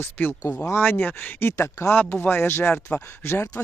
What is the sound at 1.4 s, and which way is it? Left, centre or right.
Speech, left.